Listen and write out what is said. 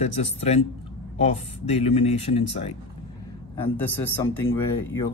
That's the strength of the illumination inside. And this is something where you're